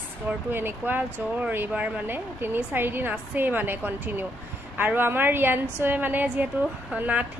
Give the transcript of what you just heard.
জ্বৰটো এনেকুৱা জ্বৰ এইবাৰ, মানে 3-4 দিন আছেই মানে কণ্টিনিউ। আৰু আমাৰ ৰিয়াঞ্চে মানে যিহেতু নাথ।